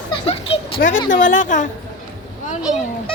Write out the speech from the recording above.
Bakit nawala ka? Ano?